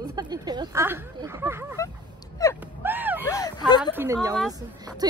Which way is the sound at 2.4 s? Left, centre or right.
Centre.